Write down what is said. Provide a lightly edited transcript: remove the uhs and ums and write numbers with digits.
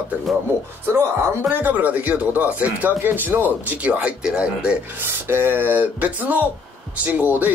ってるのは、もうそれはアンブレイカブルができるってことはセクター検知の時期は入ってないので、別の信号で。